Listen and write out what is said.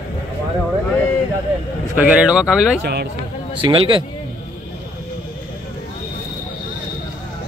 इसका क्या रेट होगा कामिल भाई? 400। सिंगल के?